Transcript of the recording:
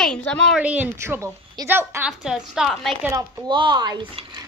James, I'm already in trouble. You don't have to start making up lies.